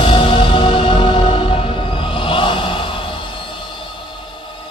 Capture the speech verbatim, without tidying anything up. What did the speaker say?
(no speech)